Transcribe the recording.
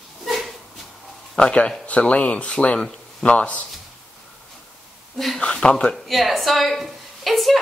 Okay, so lean, slim, nice. Pump it. Yeah, so it's, you know,